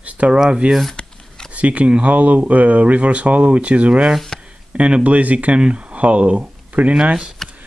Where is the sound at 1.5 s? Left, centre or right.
Right.